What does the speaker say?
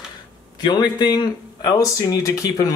The only thing else you need to keep in